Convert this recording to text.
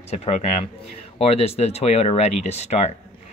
To program. Or there's the Toyota Ready to Start.